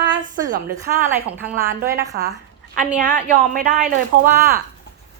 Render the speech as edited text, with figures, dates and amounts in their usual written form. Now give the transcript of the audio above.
าเสื่อมหรือค่าอะไรของทางร้านด้วยนะคะ อันเนี้ยยอมไม่ได้เลยเพราะว่า